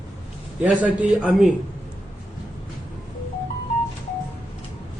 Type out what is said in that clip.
यासाठी आम्ही.